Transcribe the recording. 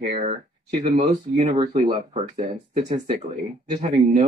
Hair. She's the most universally loved person, statistically. Just having no